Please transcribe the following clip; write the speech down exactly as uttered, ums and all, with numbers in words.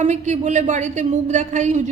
আমি কি বলে বাড়িতে মুখ দেখাই হুজুর?